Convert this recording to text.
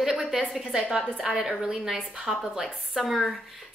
I did it with this because I thought this added a really nice pop of like summer